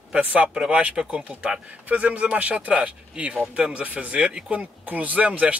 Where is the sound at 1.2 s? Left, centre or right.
Right.